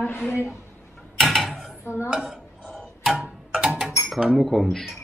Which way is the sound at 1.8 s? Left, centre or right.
Left.